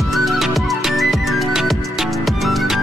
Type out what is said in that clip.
(no speech)